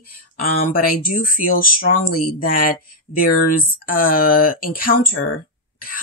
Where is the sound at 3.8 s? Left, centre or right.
Left.